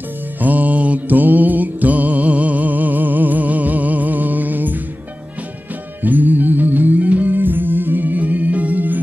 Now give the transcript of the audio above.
En ton temps.